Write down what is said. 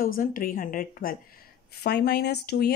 312. 5 minus 2.